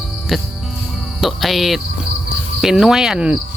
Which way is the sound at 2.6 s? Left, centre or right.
Centre.